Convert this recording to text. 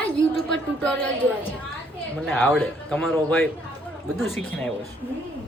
YouTube પર tutorial જોયા છે. મને આવડે, તમારો ભાઈ બધું શીખીને આવ્યો છે.